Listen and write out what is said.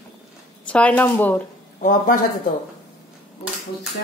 6 নম্বর। ও অভ্যাস আছে তো।